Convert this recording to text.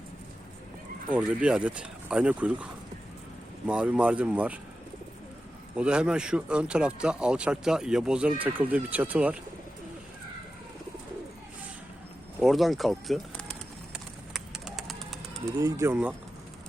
Orada bir adet ayna kuyruk mavi mardin var. O da hemen şu ön tarafta alçakta yabozların takıldığı bir çatı var. Oradan kalktı. Nereye gidiyorsun lan?